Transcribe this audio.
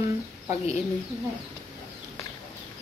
Pagi ini.